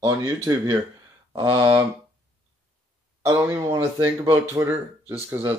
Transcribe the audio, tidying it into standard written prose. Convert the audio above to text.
on YouTube here. I don't even want to think about Twitter just because